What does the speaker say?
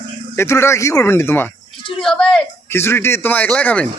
এতুলে টাকা কি করবেন নি তোমার? খিচুড়ি হবে। খিচুড়িটি তোমার একলাই খাবেন?